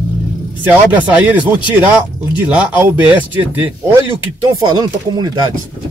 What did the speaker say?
Se a obra sair, eles vão tirar de lá a UBS Tietê. Olha o que estão falando para a comunidade.